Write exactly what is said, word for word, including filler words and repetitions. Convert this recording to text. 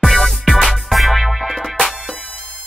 (no speech)